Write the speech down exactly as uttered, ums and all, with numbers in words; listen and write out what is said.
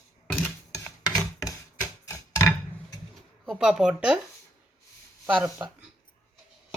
உப்பை போட்டு வறுப்பேன்.